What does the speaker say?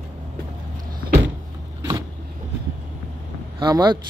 How much?